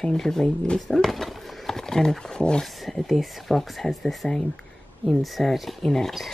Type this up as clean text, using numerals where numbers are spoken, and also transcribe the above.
Interchangeably use them. And of course this box has the same insert in it.